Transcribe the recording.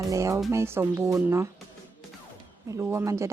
แล้วไม่สมบูรณ์เนาะ ไม่รู้ว่ามันจะ